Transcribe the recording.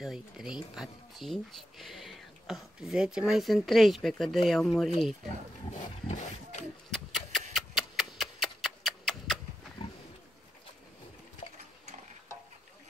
2, 3, 4, 5, 8, 10, mai sunt 13, că 2 au murit.